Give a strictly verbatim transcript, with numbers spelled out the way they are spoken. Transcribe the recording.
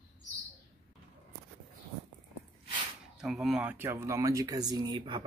Então vamos lá, aqui ó, vou dar uma dicasinha aí pra